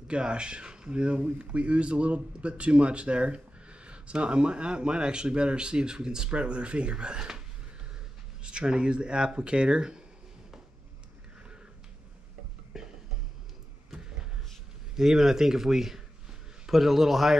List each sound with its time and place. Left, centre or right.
0.1 s speech: right
6.3 s speech: right
12.7 s a sound: centre
15.0 s speech: centre